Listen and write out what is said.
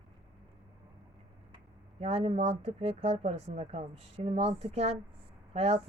Yani mantık ve kalp arasında kalmış. Şimdi mantıken hayatın